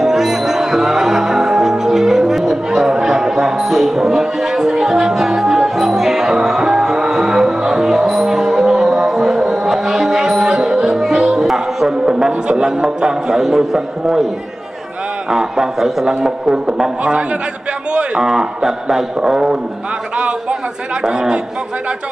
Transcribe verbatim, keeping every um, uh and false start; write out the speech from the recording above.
តបងជ័យผม កូនកំមុំស្រឡឹងមកបងស្រីមួយសិនក្មួយ អបងស្រីស្រឡឹងមកកូនកំមុំផង ដៃសំពះមួយ អចាប់ដៃប្អូន បាទ កដោបងស្រីដៃចូលបងស្រីដៃចូល។